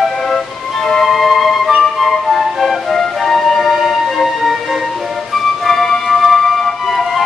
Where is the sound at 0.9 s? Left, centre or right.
Centre.